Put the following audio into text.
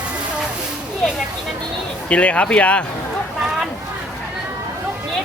พี่เอกอยากกินอันนี้ กินเลยครับพี่ยา ลูกตาล ลูกชิ้น